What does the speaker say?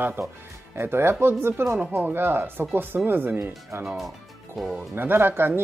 と。AirPods Pro の方がそこスムーズにこうなだらかに。